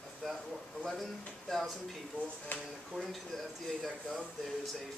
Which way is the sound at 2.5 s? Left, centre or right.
Left.